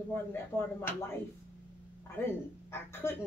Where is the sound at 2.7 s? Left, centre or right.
Centre.